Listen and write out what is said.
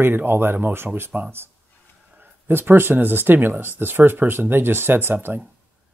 Created all that emotional response. This person is a stimulus. This first person, they just said something.